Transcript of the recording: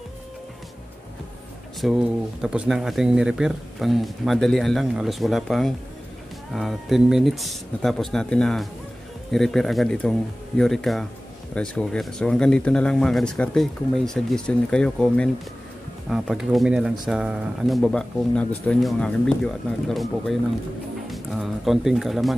So tapos na ang ating ni-repair, pang madalian lang, halos wala pang 10 minutes natapos natin na i-repair agad itong Eureka rice cooker. So hanggang dito na lang mga kadiskarte. Kung may suggestion kayo, comment, paki-comment na lang sa baba kung nagustuhan nyo ang aking video at nagkaroon po kayo ng konting kaalaman.